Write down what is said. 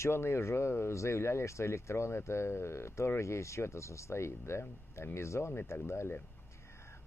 Ученые уже заявляли, что электрон это тоже из чего-то состоит, да? Там мезон и так далее.